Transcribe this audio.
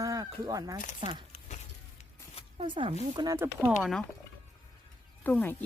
ากคืออ่อนมากจ้ะ เอาสามลูกก็น่าจะพอเนาะ ตรงไหน